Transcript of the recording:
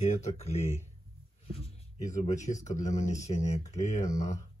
И это клей. И зубочистка для нанесения клея на